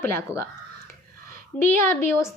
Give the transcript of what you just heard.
നടപ്പിലാക്കുക. DRDO.